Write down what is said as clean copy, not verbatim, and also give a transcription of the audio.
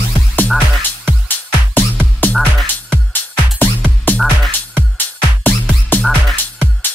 (no speech)